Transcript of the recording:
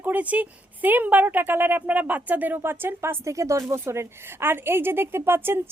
করেছি। সেম 12টা কালারে আপনারা বাচ্চাদেরও পাচ্ছেন 5 থেকে 10 বছরের। আর এই যে দেখতে পাচ্ছেন।